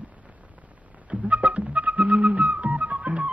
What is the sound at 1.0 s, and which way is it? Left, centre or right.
Flute, right.